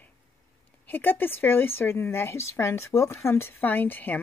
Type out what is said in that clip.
Hiccup is fairly certain that his friends will come to find him.